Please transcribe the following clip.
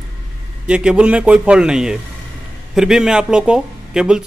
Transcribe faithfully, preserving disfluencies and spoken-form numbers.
ये केबल में कोई फॉल्ट नहीं है, फिर भी मैं आप लोग को केबल।